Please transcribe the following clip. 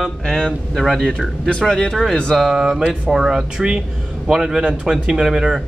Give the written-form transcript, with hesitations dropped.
And the radiator. This radiator is made for three 120 millimeter.